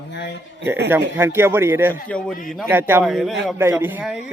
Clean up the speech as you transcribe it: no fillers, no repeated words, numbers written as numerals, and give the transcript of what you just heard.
ง่าย จำ คันเกี่ยวบ่ดีเด้ เกี่ยวบ่ดีนำ ก็จำได้ดี จำง่ายค